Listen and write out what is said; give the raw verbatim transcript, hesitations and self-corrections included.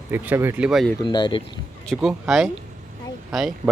रिक्षा भेटली पाहिजे इथून डायरेक्ट. चिकू, हाय हाय.